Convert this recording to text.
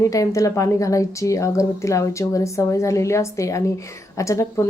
Time त्याला पाणी घालायची, अगरबत्ती लावायची वगैरे सवय झालेली असते आणि अचानकपणे.